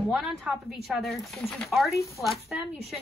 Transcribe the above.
One on top of each other. Since you've already fluffed them, you shouldn't